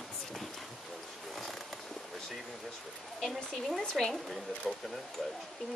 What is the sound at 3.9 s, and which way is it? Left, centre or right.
Speech, centre.